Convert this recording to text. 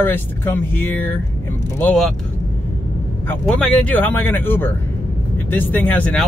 To come here and blow up. What am I gonna do? How am I gonna Uber? If this thing has an